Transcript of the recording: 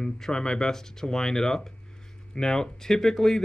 And try my best to line it up. Now, typically